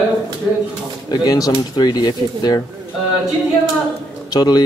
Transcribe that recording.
Again, some 3D effect there. Totally.